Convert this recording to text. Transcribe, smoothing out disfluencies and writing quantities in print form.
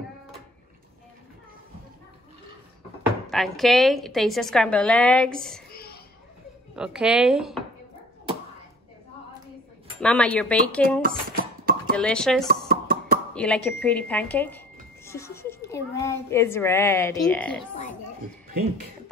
Pancake, te hice scrambled eggs. Okay. Mama, your bacon's delicious. You like your pretty pancake? It's red. It's red, yes. It's pink.